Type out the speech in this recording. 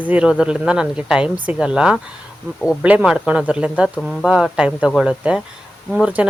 ಇರೋದ್ರಿಂದ ನನಗೆ ಟೈಮ್ ಸಿಗಲ್ಲ. ಒಬ್ಬಳೇ ಮಾಡ್ಕೊಳೋದ್ರಿಂದ ತುಂಬ ಟೈಮ್ ತೊಗೊಳುತ್ತೆ. ಮೂರು ಜನ.